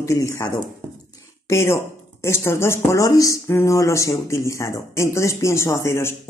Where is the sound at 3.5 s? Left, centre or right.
Left.